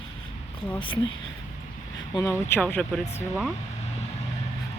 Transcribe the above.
Класний. Вона алича вже перецвіла.